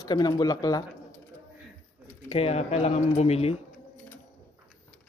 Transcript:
Kami ng bulaklak. Kaya kailangan bumili.